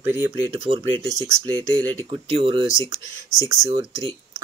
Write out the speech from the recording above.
பெரிய plate, 4 plate, 6 plate, இல்லாட்டி குட்டி ஒரு 6 ஒரு 3.